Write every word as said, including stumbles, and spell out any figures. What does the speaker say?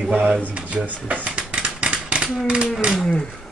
Vibes of justice.